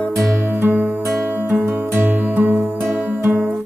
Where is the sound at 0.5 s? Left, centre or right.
Right.